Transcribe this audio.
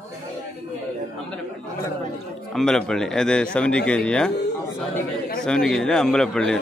Ambalappally. அது 70 கேஜியா? 70 கேஜியில் அம்பலப்பள்ளி.